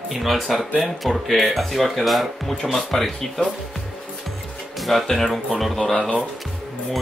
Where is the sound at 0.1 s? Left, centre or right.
Centre.